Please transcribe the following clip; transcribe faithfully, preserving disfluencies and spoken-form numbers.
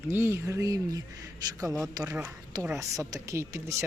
Одній гривні. Шоколад Тора, Тораса такий.